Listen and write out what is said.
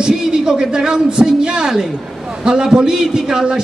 Civico che darà un segnale alla politica, alla